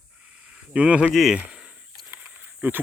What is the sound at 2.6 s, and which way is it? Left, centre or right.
Speech, right.